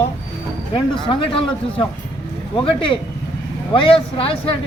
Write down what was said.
రెండు సంఘటనలు చూసాం. ఒకటి, వైఎస్ రాజశేఖర.